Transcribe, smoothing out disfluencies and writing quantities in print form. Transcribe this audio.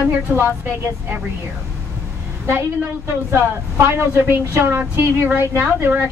Here to Las Vegas every year. Now, even though those finals are being shown on TV right now, they were